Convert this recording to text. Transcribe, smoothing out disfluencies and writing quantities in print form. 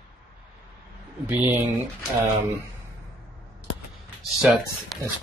being set as